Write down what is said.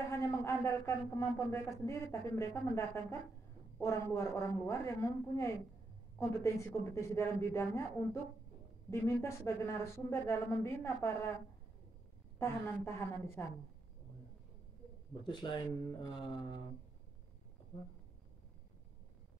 Hanya mengandalkan kemampuan mereka sendiri, tapi mereka mendatangkan orang luar-orang luar yang mempunyai kompetensi-kompetensi dalam bidangnya untuk diminta sebagai narasumber dalam membina para tahanan-tahanan di sana. Berarti selain apa?